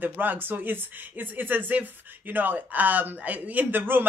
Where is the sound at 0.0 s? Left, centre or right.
Right.